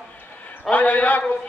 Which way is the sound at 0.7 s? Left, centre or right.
Left.